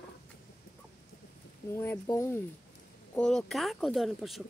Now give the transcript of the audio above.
Não é bom colocar a codorna para chocar.